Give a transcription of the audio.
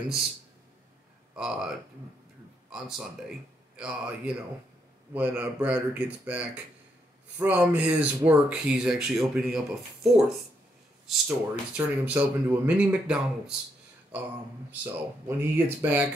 On Sunday, you know, when Bradric gets back from his work, he's actually opening up a fourth store. He's turning himself into a mini McDonald's. So when he gets back,